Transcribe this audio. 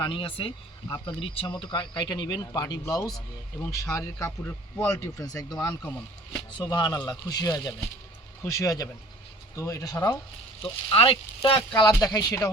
Running আছে, আপনাদের ইচ্ছা মতো কাইটা নেবেন। পার্টি ব্লাউজ এবং শাড়ির কাপড়ের কোয়ালিটি ফ্রেন্ডস একদম আনকমন। সোবাহান আল্লাহ, খুশি হয়ে যাবেন, খুশি হয়ে যাবেন। তো এটা সরাও। তো আরেকটা কালার দেখাই, সেটা।